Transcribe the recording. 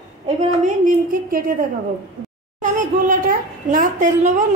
এবার আমি নিমকি কেটে দেখাবো। আমি গোলাটা না তেল নেবো।